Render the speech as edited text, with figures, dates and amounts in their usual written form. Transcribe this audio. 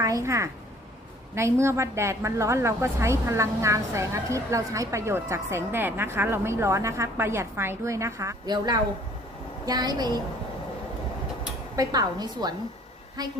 ค่ะ ในเมื่อว่าแดดมันร้อนเราก็ใช้พลังงานแสงอาทิตย์ เราใช้ประโยชน์จากแสงแดดนะคะ เราไม่ร้อนนะคะ ประหยัดไฟด้วยนะคะ เดี๋ยวเรา ย้าย ไปเป่าในสวนให้คุณ